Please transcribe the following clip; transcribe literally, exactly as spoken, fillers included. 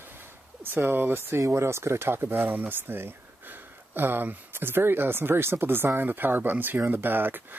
So let's see, what else could I talk about on this thing? Um, it's very uh, some very simple design, the power buttons here in the back.